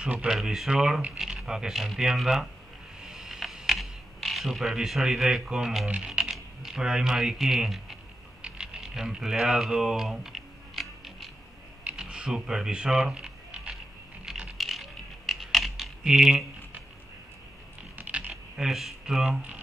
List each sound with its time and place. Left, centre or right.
0.0 s speech: centre
0.3 s speech: centre
3.0 s mechanisms: centre
5.9 s music: centre
6.3 s speech: centre
8.4 s a sound: centre
14.3 s music: centre
14.6 s a sound: centre
16.0 s speech: centre
17.9 s a sound: right
18.6 s speech: centre